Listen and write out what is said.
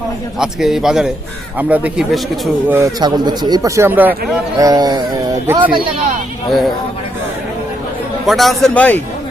আজকে এই বাজারে আমরা দেখি বেশ কিছু ছাগল দেখছি। এই পাশে আমরা দেখছি কটা আনছেন ভাই?